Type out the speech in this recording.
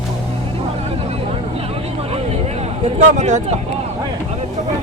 ಎತ್ಕೊ ಮತ್ತೆ ಎತ್ಕೊ.